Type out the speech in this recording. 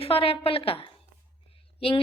For Apple का?